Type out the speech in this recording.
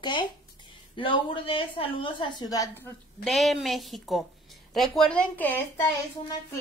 ¿Ok? Lourdes, saludos a Ciudad de México. Recuerden que esta es una